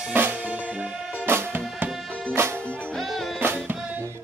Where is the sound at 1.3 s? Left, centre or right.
Right.